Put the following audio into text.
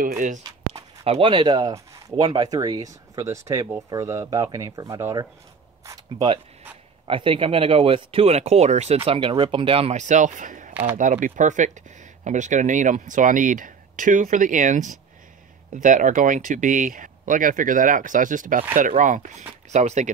Is I wanted 1x3s for this table for the balcony for my daughter, but I think I'm going to go with 2 1/4 since I'm going to rip them down myself. That'll be perfect. I'm just going to need them. So I need 2 for the ends that are going to be, well, I got to figure that out because I was just about to cut it wrong because I was thinking